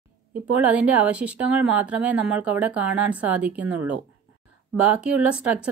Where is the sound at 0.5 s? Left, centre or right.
Centre.